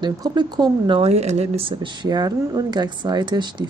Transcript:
Dem Publikum neue Erlebnisse bescheren und gleichzeitig die